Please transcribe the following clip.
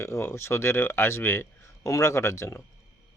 Saudi আরবে আসবে উমরা করার জন্য।